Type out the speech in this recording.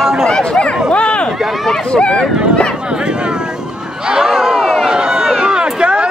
Come on! You gotta come to it, babe. Come on, guys!